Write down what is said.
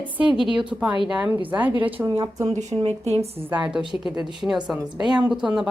Sevgili YouTube ailem, güzel bir açılım yaptığımı düşünmekteyim. Sizler de o şekilde düşünüyorsanız beğen butonuna